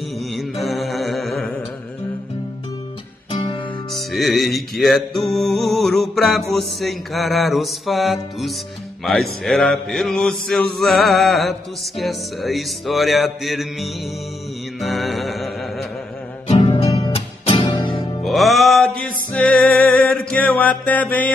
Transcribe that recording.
Sei que é duro pra você encarar os fatos, mas será pelos seus atos que essa história termina. Pode ser que eu até venha.